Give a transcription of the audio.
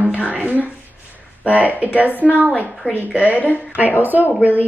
Time. But it does smell like pretty good. I also really,